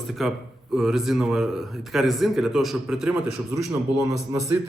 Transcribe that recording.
Така резинка для того, щоб притримати, щоб зручно було носити.